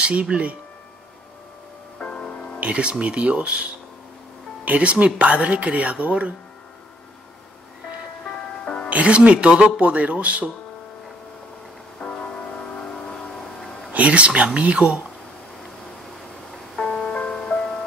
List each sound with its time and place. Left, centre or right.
0.0 s speech: right
2.0 s music: left
2.6 s speech: right
4.6 s speech: right
8.8 s speech: right
12.0 s music: centre
12.7 s vehicle: centre
13.9 s speech: right
16.7 s music: centre